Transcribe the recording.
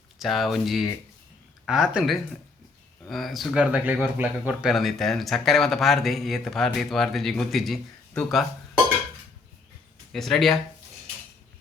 ಚಾ ಒಂಜಿ ಆತಂಡ್ರಿ. ಸುಗರ್ ದಕ್ಲೆ ಕೊರ್ಪುಲಕ ಕೊರ್ಪೇರಂದಿತ್ತೆ. ಸಕ್ಕರೆ ಮಾತ ಪಾರ್ದೆ, ಏತ್ ಪಾರ್ದೆ ಏತ್ ಪಾರ್ದೆ ಗೊತ್ತಿಜ್ಜಿ. ತೂಕ. ಎಸ್, ರೆಡಿಯಾ?